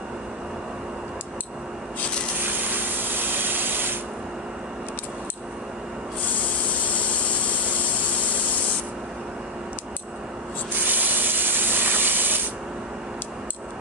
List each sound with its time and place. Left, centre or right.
2.7 s spray: right
10.9 s steam: right